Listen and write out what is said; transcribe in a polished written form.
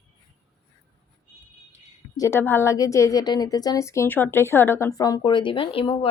যেটা ভাল লাগে, যে যেটা নিতে চান স্ক্রিনশট রেখে অর্ডার কনফার্ম করে দিবেন। ইমো।